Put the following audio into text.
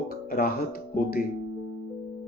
राहत होते.